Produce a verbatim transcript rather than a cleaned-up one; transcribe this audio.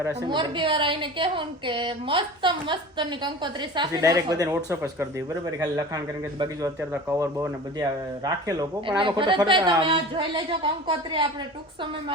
છે ને. મોરબી વાળા એને કહેવું ને કે મસ્ત મસ્ત ની કંકોત્રી સાફી પછી ડાયરેક્ટ બધાને વોટ્સઅપ જ કરી દઈએ, બરાબર? ખાલી લખાણ કરીને કે બાકી જો અત્યારે તો કવર બવર ને બધી આવે રાખે લોકો, પણ આમાં ખોટો ખર્ચ. ભરતભાઈ, તમે આ જોઈ લેજો કંકોત્રી, આપણે ટૂંક સમયમાં.